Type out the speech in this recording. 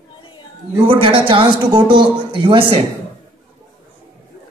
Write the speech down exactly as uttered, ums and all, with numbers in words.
You would get a chance to go to U S A.